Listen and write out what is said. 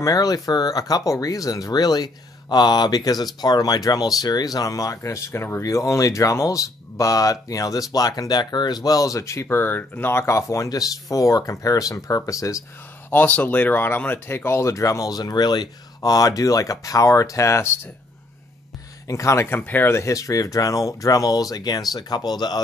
Primarily for a couple reasons, really, because it's part of my Dremel series, and I'm not just going to review only Dremels, but, you know, this Black & Decker, as well as a cheaper knockoff one, just for comparison purposes. Also, later on, I'm going to take all the Dremels and really do like a power test and kind of compare the history of Dremels against a couple of the